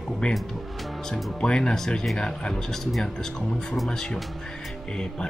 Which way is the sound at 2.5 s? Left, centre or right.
Centre.